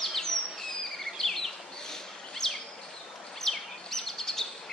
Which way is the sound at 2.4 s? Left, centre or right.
Centre.